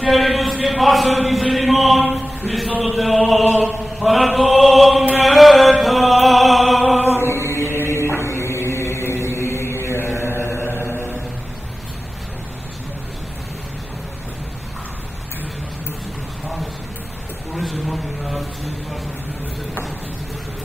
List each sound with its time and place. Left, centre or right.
0.0 s chant: centre
5.2 s music: centre
7.2 s chant: left
17.6 s a sound: centre